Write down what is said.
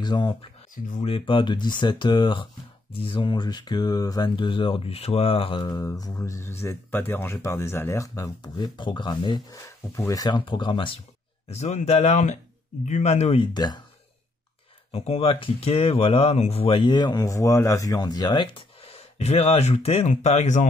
Exemple, si vous ne voulez pas de 17h, disons jusque 22h du soir, vous n'êtes pas dérangé par des alertes, vous pouvez programmer, vous pouvez faire une programmation. Zone d'alarme d'Humanoid. Donc on va cliquer, voilà, donc vous voyez, on voit la vue en direct. Je vais rajouter, donc par exemple,